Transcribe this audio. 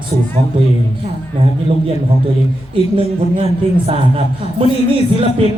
สูตรของตัวเอง ค่ะ นะฮะมีโรงเรียนของตัวเอง อีกหนึ่งผลงานเพลงซาครับ ค่ะ มื่อนี้มีศิลปิน